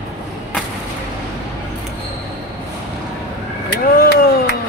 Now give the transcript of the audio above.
Yo.